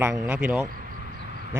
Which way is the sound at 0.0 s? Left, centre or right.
Centre.